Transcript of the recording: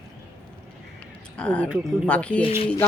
আর বাকি।